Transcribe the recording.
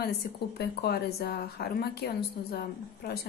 Da se kupe kore za harumaki, odnosno za prolećne.